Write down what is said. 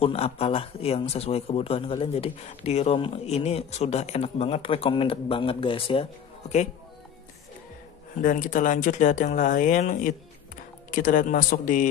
Pun apalah yang sesuai kebutuhan kalian. Jadi di ROM ini sudah enak banget, recommended banget guys ya. Oke. Dan kita lanjut lihat yang lain. Kita lihat masuk di